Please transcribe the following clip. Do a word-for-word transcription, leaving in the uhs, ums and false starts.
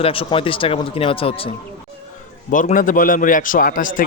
একশো পঁয়ত্রিশ টাকা পর্যন্ত কিনে বেচা হচ্ছে। বরগুনাতে ব্রয়লার মুরগি একশো আঠাশ থেকে।